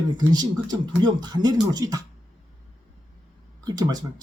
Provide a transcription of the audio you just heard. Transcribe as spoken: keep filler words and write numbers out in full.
근심, 걱정, 두려움 다 내려놓을 수 있다. 그렇게 말씀합니다.